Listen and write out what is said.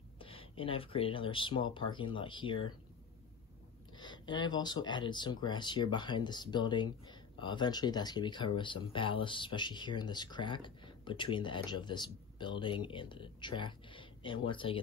And I've created another small parking lot here. And I've also added some grass here behind this building. Eventually that's going to be covered with some ballast, especially here in this crack between the edge of this building and the track. And once I get